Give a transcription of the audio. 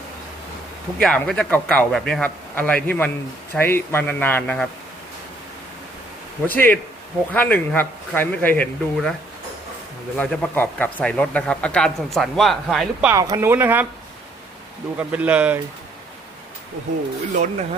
ทุกอย่างมันก็จะเก่าๆแบบนี้ครับ อะไรที่มันใช้มานานๆนะครับ หัวฉีด 651 ครับ ใครไม่เคยเห็นดูนะ เดี๋ยวเราจะประกอบกับใส่รถนะครับ อาการสั่นๆว่าหายหรือเปล่าคันนู้นนะครับ ดูกันไปเลย โอ้โหล้นนะฮะ